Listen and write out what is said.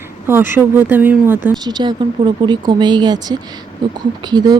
তো অসভ্যতামির মতন। বৃষ্টিটা এখন পুরোপুরি কমেই গেছে, তো খুব খিদেও।